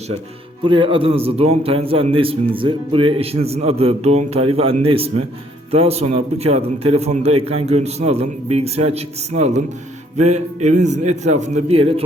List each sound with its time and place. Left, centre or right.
0.6 s a man's voice: right